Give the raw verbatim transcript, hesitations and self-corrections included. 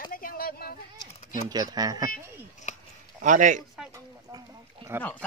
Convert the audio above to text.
ខ្ញុំចេះថាអត់ទេអត់។